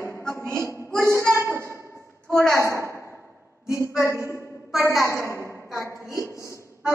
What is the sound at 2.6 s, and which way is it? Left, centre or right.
Speech, right.